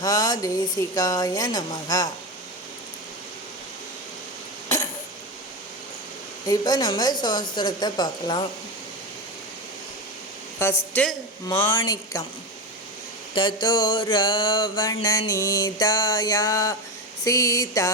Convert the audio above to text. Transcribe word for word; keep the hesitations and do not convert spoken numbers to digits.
மகாதேசிகாய நமக. இப்போ நம்ம சாஸ்திரத்தை பார்க்கலாம். ஃபஸ்ட்டு மாணிக்கம். ததோ ராவணநீதாயா சீதா.